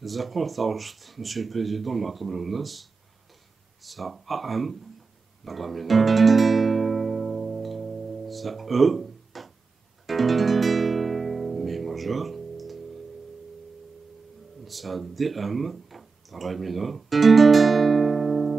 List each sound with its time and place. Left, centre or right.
0.0 s speech: centre
5.4 s guitar: centre
14.6 s a sound: centre